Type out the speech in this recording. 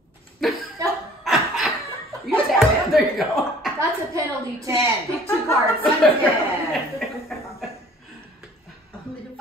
You tap it. There you go. That's a penalty. 10. Pick two cards. 10.